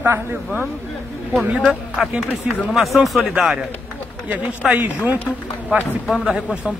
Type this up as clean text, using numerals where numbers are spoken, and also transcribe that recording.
Estar levando comida a quem precisa, numa ação solidária. E a gente está aí junto, participando da reconstrução.